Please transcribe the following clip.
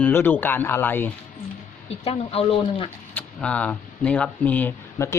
ฤดูกาลอะไร อีกเจ้าหนึ่งเอาโลนึงอ่ะ นี่ครับมีเมื่อกี้